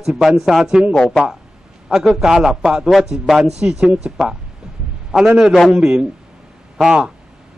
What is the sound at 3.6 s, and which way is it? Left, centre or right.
A man's voice, centre.